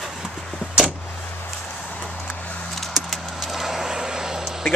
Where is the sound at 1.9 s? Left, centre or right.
Left.